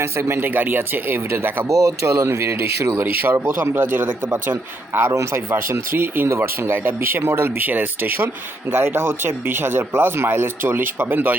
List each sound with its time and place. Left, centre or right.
0.0 s speech: right
1.7 s speech: right
5.1 s speech: right
6.2 s speech: right
6.7 s speech: right